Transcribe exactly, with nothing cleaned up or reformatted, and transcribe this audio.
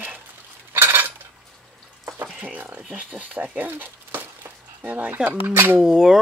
Hang on just a second. And I got more.